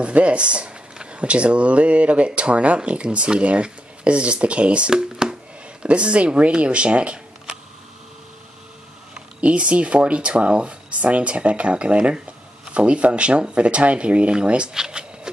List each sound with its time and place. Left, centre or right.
0.0 s speech: right
9.4 s speech: right